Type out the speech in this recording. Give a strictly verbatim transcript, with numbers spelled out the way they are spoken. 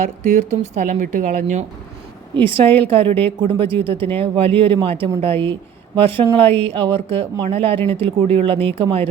തീർത്തും സ്ഥലം വിട്ടുകളഞ്ഞു. ഇസ്രായേൽക്കാരുടെ കുടുംബജീവിതത്തിന് വലിയൊരു മാറ്റമുണ്ടായി. വർഷങ്ങളായി അവർക്ക് മണലാരണ്യത്തിൽ കൂടിയുള്ള നീക്കമായിരുന്നു.